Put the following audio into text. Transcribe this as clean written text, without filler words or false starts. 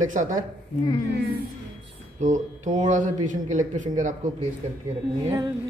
आता है। तो थोड़ा सा पेशेंट के लेग पे फिंगर आपको प्लेस करके रखनी है।